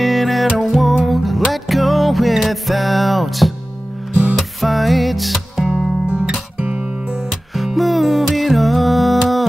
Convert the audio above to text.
And I won't let go without a fight. Moving on.